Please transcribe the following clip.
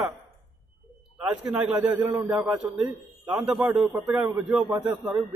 రాజకీయ నాయకుల అధీనంలో ఉండే అవకాశం ఉంది. దాంతోపాటు కొత్తగా ఒక జియో పాస్ చేస్తున్నారు.